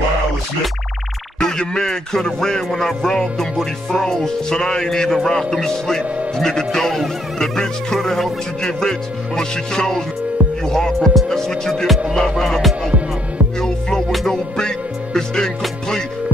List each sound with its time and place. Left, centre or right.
1.4 s speech: centre
11.7 s music: centre
12.2 s speech: centre
13.6 s music: centre
15.1 s speech: centre